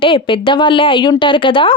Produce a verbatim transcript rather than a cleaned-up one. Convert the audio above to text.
పెద్దవాళ్లే అయ్యుంటారు కదా.